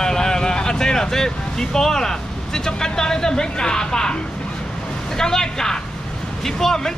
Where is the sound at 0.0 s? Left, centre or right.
Centre.